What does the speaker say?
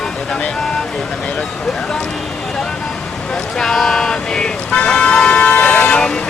ఏమన్నా మేలు వచ్చిందా? గచ్ఛామి.